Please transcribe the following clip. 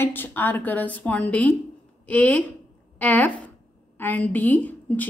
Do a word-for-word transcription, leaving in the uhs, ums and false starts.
H are corresponding A F and D G.